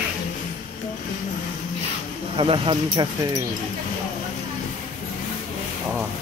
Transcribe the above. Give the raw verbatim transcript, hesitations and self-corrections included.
Hanahan Cafe. Ah.